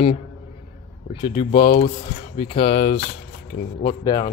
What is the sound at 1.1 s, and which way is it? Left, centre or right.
A man's voice, centre.